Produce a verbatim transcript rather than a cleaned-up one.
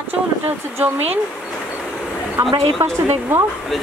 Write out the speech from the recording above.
আঁচল, এটা হচ্ছে জমিন। আমরা এই পাশে দেখব।